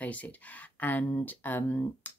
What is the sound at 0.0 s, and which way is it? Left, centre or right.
Speech, left.